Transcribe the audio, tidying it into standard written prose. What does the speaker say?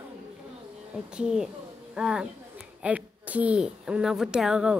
É que um novo teólogo.